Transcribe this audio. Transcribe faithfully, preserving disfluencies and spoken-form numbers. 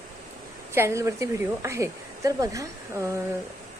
चॅनलवरती व्हिडिओ आहे. तर बघा.